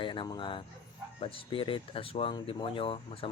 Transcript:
Ng mga bad spirit, aswang, demonyo, masama.